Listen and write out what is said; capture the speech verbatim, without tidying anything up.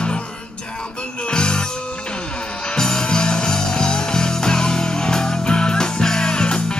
Burn down below. No more promises.